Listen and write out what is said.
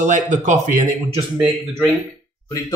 Select the coffee and it would just make the drink, but it